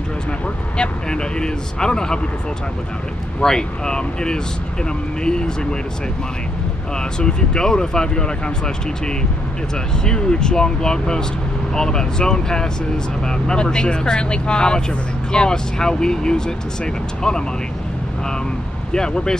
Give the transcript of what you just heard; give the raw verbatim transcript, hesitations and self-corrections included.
Trails Network. Yep. And uh, it is, I don't know how people full time without it. Right. Um, it is an amazing way to save money. Uh, so if you go to five to go dot com slash T T, it's a huge long blog post all about zone passes, about memberships, what things currently cost, how much everything costs, yep. how we use it to save a ton of money. Um, yeah, we're basically